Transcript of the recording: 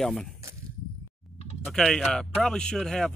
Gellman. Okay, probably should have